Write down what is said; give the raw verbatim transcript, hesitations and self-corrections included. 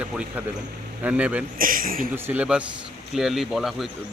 পরীক্ষা দেবেন, নেবেন, কিন্তু সিলেবাস ক্লিয়ারলি বলা হয়ে।